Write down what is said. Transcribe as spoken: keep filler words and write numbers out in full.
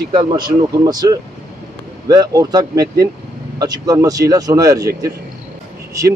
İstiklal Marşı'nın okunması ve ortak metnin açıklanmasıyla sona erecektir. Şimdi